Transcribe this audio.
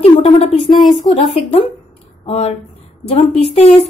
मोटा मोटा पीसना है इसको, रफ एकदम। और जब हम पीसते हैं।